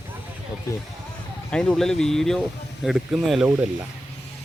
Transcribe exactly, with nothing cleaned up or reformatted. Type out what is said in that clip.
Okay, അതിന്റെ ഉള്ളിൽ video എടുക്കുന്ന അലൗഡല്ല.